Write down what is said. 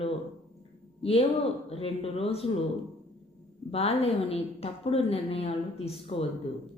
ఏవో 2 రోజులు బాలేవని తప్పుడు నిర్ణయాలు తీసుకోవద్దు.